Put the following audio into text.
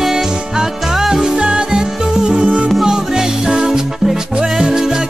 A causa de tu pobreza, recuerda.